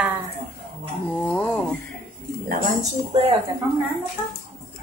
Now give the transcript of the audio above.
โอ้ ระวังชีเปลือยออกจากห้องน้ำนะคะ